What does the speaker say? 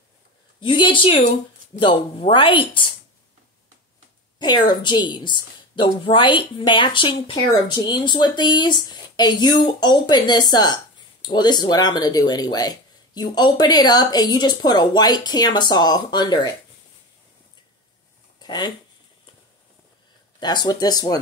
You get you the right pair of jeans, the right matching pair of jeans with these, and you open this up. Well, this is what I'm going to do anyway. You open it up and you just put a white camisole under it. Okay? That's what this one